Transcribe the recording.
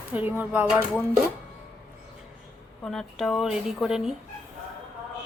রিমোর বাবার বন্ধু, ওনারটাও রেডি করে নিই।